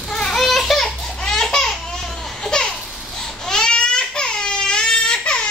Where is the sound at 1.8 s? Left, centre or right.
Centre.